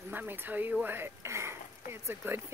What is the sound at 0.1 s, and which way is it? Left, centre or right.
Speech, right.